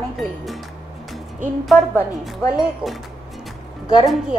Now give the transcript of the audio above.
के लिए इन पर बने वलय को गर्म किया।